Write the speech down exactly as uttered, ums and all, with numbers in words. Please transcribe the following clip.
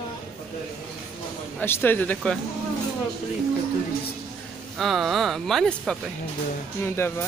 А что это такое? Плитка турист. А, а, маме с папой? Ну да. Ну давай.